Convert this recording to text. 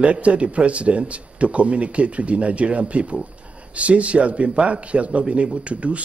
Elected the president to communicate with the Nigerian people. Since he has been back, he has not been able to do